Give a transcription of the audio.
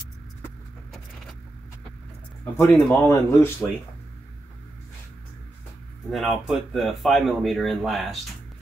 I'm putting them all in loosely, and then I'll put the 5mm in last.